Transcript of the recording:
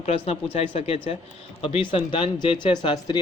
પ્રશ્ન પૂછાઈ શકે છે. અભિસંધાન જે છે શાસ્ત્રીય.